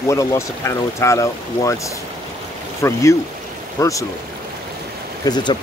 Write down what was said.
What Allah subhanahu wa ta'ala wants from you personally. Because it's a